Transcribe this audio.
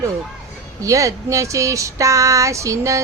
श्लोक. यज्ञशिष्टाशिन.